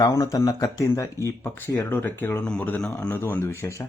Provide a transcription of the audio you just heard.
ರಾವಣ ತನ್ನ ಕತ್ತಿಯಿಂದ ಈ ಪಕ್ಷಿ ಎರಡು ರೆಕ್ಕೆಗಳನ್ನು ಮುರಿದನು ಅನ್ನೋದು ಒಂದು ವಿಶೇಷ.